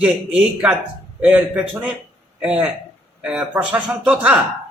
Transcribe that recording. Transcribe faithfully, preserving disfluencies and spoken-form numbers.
যে এই কাজ এর পেছনে আহ, আহ, প্রশাসন তথা।